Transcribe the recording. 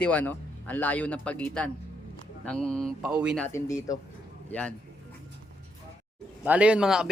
No? Ang layo ng pagitan ng pauwi natin dito. Yan. Bale yun mga.